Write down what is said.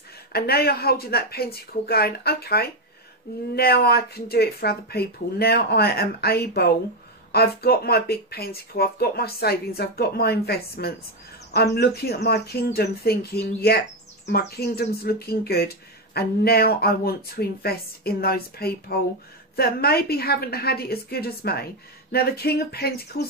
And now you're holding that pentacle going, okay, now I can do it for other people. Now I am able, I've got my big pentacle, I've got my savings, I've got my investments. I'm looking at my kingdom thinking, yep, my kingdom's looking good. And now I want to invest in those people that maybe haven't had it as good as me. Now, the King of Pentacles